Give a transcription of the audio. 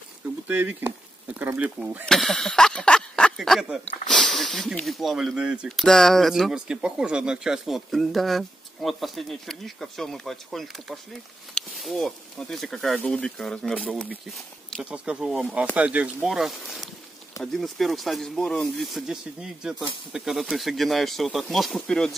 Как будто я викинг на корабле плыву. Как это, как викинги плавали на этих. Да, ну. Морские. Похоже, одна часть лодки. Да. Вот последняя черничка, все, мы потихонечку пошли. О, смотрите, какая голубика, размер голубики. Сейчас расскажу вам о стадиях сбора. Один из первых стадий сбора, он длится 10 дней где-то. Это когда ты согинаешься вот так, ножку вперед.